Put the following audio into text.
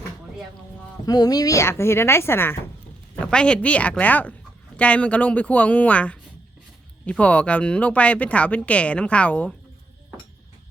หมู่มีเวียกก็เฮ็ดได้ซะนะ ก็ไปเฮ็ดเวียกแล้ว ใจมันก็ลงไปคั่วงัว อีพ่อก็ลงไปเป็นเฒ่าเป็นแก่นำเขา